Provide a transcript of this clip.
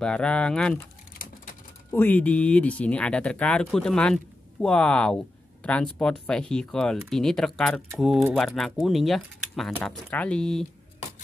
Barangan. Widih, di sini ada truk kargo teman. Wow, transport vehicle. Ini truk kargo warna kuning ya. Mantap sekali.